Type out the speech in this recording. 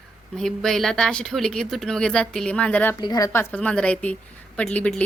मग ही बैल आता अशी ठेवली की तुटून वगैरे जातील. मांजरं आपली घरात पाच पाच मांजरं येते, पडली बिडली.